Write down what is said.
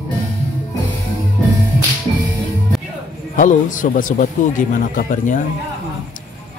Halo sobat-sobatku, gimana kabarnya?